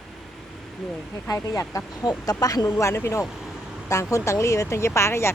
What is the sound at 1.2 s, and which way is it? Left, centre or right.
Speech, left.